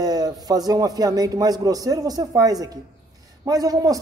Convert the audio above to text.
Fazer um afiamento mais grosseiro, você faz aqui. Mas eu vou mostrar.